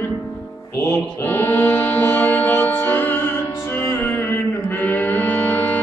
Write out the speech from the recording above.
On olmaivat syksyn.